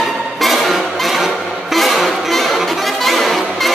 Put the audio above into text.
(no speech)